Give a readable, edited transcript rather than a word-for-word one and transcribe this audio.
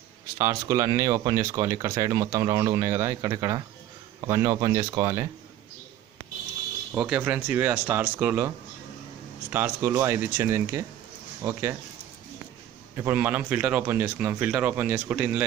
Star స్క్రూలు అన్నీ open చేసుకోవాలి. ఇక్కడ సైడ్ మొత్తం రౌండ్ ఉన్నాయి కదా, ఇక్కడ అవన్నీ ఓపెన్ చేసుకోవాలి. ఓకే ఫ్రెండ్స్, ఇవే ఆ స్టార్ స్క్రూలు. స్టార్ స్క్రూలు 5 ఇచ్చింది దీనికి. ఓకే, ఇప్పుడు మనం ఫిల్టర్ ఓపెన్ చేసుకుందాం. ఫిల్టర్ ఓపెన్ చేసుకుంటే ఇందులో